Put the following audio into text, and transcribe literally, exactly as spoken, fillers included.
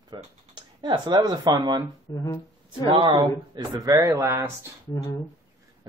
But yeah, so that was a fun one. Mm-hmm. Yeah, Tomorrow is the very last Mm-hmm.